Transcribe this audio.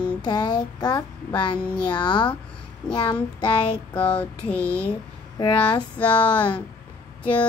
Thấy các bạn nhỏ nhắm tay cầu thủy ra son. Chứ.